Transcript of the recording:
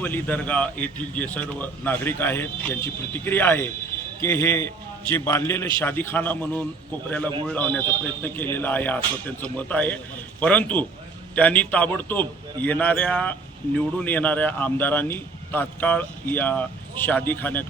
वली दर्गा येथील जे सर्व नागरिक आहेत त्यांची प्रतिक्रिया आहे की हे जे बांधलेले शादीखाना म्हणून कोपऱ्याला गुळ लावण्याचा प्रयत्न केलेला आहे असं त्यांचं मत आहे. परंतु त्यांनी ताबडतोब निवडून येणाऱ्या आमदारांनी तात्काळ या शादीखान्याकडे.